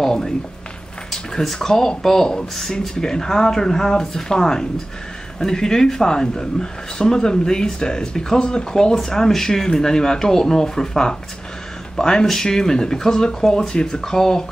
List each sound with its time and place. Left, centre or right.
0.0 s a sound: centre
1.1 s speech: centre
8.9 s speech: centre